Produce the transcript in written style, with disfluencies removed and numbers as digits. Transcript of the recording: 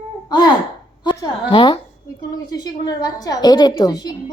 হ্যাঁ। হ্যাঁ। ওই কোনো কিছু শিখনের বাচ্চা। এটাই তো। শিখবো।